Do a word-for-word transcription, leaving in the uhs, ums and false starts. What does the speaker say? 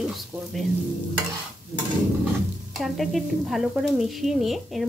Use করবে। চালটাকে একটু ভালো করে মিশিয়ে নিয়ে এর।